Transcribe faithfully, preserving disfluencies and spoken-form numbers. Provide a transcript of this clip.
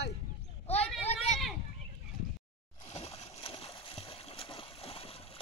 ওই।